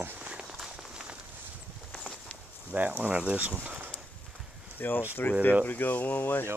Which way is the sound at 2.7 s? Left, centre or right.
Right.